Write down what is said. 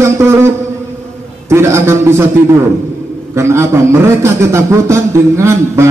Tolok tidak akan bisa tidur. Karena apa? Mereka ketakutan dengan.